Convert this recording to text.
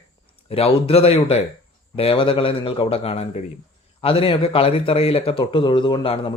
രൗദ്രതയുടെ ദേവതകളെ നിങ്ങൾക്ക് അവിടെ കാണാൻ കഴിയും. അതിനെയൊക്കെ കളരിത്തറയിലൊക്കെ തൊട്ടു തൊഴുതുകൊണ്ടാണ് നമ്മൾ.